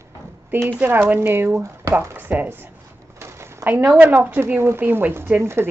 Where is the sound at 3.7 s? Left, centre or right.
Right.